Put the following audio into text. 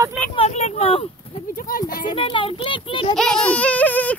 Click mo, click mo. Nag-video call. Si Bella, click, click, click.